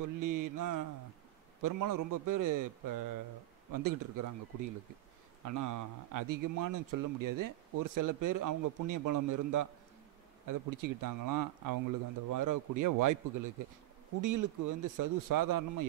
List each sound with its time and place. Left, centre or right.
0.0 s a man's voice: right